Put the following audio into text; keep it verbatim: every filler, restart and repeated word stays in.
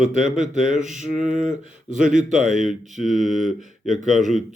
До тебе теж е, залітають, е, як кажуть,